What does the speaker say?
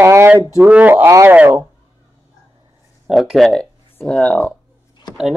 Dual Auto. Okay, now I